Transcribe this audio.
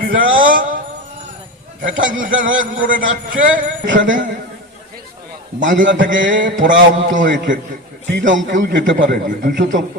ঝেটাং ঝেটাং করে নাচছে। এখানে বাংলা থেকে পরাভূত হয়েছে, 3 অঙ্কেও যেতে পারেনি, 200 তো।